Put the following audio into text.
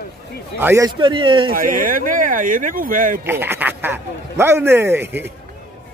Aí a experiência. Aí é nego velho, pô. Vai o Ney.